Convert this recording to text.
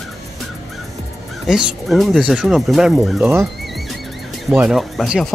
Es un desayuno primer mundo, ¿eh? Bueno, me hacía falta.